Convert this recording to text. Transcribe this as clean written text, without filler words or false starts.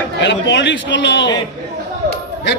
এরা পলিটিক্স করলো।